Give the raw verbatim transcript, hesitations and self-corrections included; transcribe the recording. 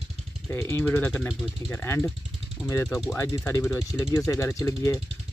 ते ई वीडियो दा करने पे कर एंड। उम्मीद है तो आपको अज दी साड़ी वीडियो अच्छी लगी हो। अगर अच्छी लगी है।